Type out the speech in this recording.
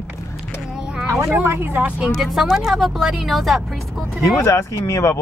I wonder why he's asking. Did someone have a bloody nose at preschool today? He was asking me about